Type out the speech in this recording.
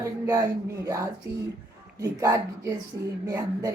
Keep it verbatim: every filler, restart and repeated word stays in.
ఇన్ని రాసి రికార్డు చేసి మీ అందరి.